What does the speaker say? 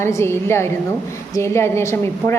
ജയിലിലായിരുന്നു. ജയിലിലായതിനു ശേഷം ഇപ്പോഴാണ്.